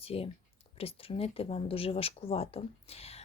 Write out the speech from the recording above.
Приструнити вам дуже важкувато.